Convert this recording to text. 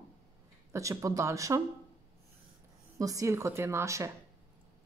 Da če podaljšam nosilko te naše.